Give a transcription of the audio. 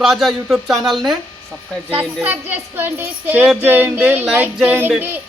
రాజా YouTube ఛానల్ని subscribe చేయండి. Subscribe చేసుకోండి, షేర్ చేయండి, లైక్ చేయండి.